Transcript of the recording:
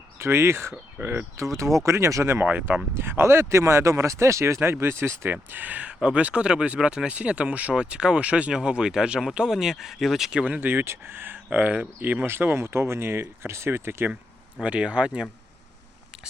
Твого коріння вже немає там. Але ти в мене вдома ростеш і ось навіть буде цвісти. Обов'язково треба буде зібрати насіння, тому що цікаво, що з нього вийде. Адже мутовані гілочки, вони дають і, можливо, мутовані красиві такі варієгатні.